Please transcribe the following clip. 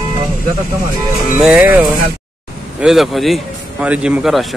मैं ये देखो जी हमारी जिम का राशन।